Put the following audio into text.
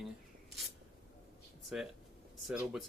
Це все робиться.